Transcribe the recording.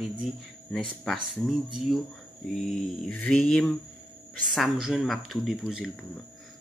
Vle di nan espas midi yo, veye m, sa m jwenn m ap tou depoze l pou nou.